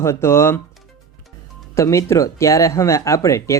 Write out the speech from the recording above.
હતો. તો મિત્રો, ત્યારે હવે આપણે.